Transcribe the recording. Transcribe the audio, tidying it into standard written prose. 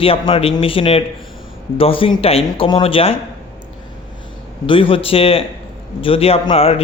আপনার রিং মেশিনের doffing time কমানো যায়, দুই হচ্ছে যদি আপনার।